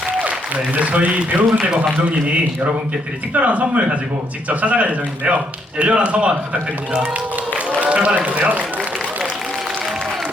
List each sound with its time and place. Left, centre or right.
0.2 s speech: right
3.3 s a man's voice: right